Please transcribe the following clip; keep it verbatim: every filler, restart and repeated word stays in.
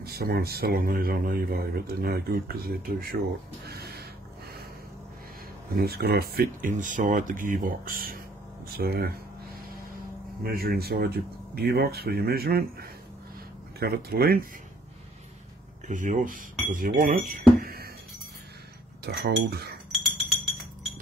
Someone's selling these on eBay, but they're no good because they're too short. And it's got to fit inside the gearbox. So measure inside your gearbox for your measurement, cut it to length, because you also, because you want it to hold.